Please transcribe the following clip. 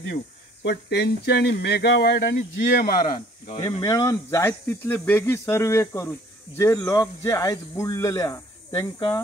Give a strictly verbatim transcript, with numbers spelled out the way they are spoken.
दिवं, पण तेंच्यांनी मेगावायट आनी जी एम आरान हे मेळोन जायत तितले बेगी सर्वे करून जे लोक जे आयज बुडलेले आहा तेंकां.